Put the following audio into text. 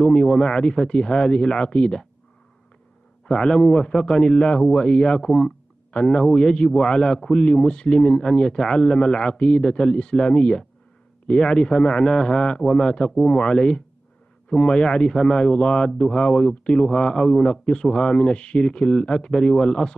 ومعرفة هذه العقيدة. فاعلموا وفقني الله وإياكم أنه يجب على كل مسلم أن يتعلم العقيدة الإسلامية ليعرف معناها وما تقوم عليه، ثم يعرف ما يضادها ويبطلها أو ينقصها من الشرك الأكبر والأصغر.